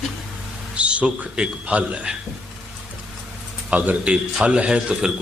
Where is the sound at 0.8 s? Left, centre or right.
Right.